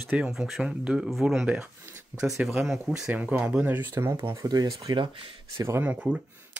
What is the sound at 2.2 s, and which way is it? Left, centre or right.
Speech, centre.